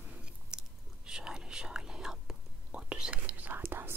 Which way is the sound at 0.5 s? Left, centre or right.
Centre.